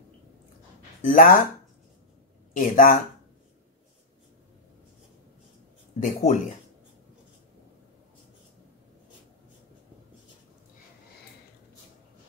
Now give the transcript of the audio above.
La edad de Julia.